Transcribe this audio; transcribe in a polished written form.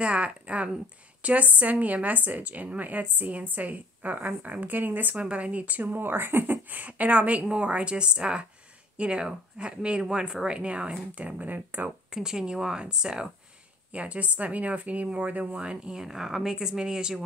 That, just send me a message in my Etsy and say, I'm getting this one, but I need two more. And I'll make more. I just, you know, made one for right now, and then I'm going to go continue on. So, yeah, just let me know if you need more than one, and I'll make as many as you want.